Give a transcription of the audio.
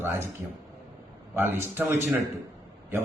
రాజకీయం. వాళ్ళు ఇష్టం వచ్చినట్టు.